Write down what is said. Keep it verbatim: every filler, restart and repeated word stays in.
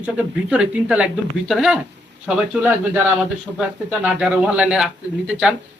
চকের ভিতরে, তিনতলা একদম ভিতরে। হ্যাঁ, সবাই চলে আসবেন যারা আমাদের শপে আসতে চান আর যারা অনলাইনে নিতে চান।